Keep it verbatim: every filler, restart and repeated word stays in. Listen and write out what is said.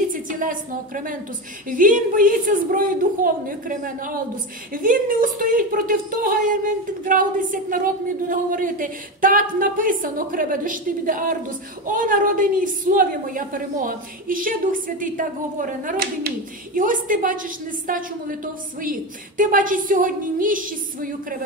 Тілесного, Крементус. Він боїться зброї духовної, Кремен Алдус. Він не устоїть проти того, Елемент Граудис, як народ мій буде говорити. Так написано, Кребедештибіде Ардус. О, народи мій, в слові моя перемога. І ще Дух Святий так говорить, народи мій. І ось ти бачиш нестачу молитов своїх. Ти бачиш сьогодні ніщість свою, Кребе.